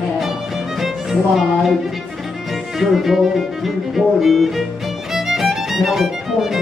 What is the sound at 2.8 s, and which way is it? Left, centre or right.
Music, centre.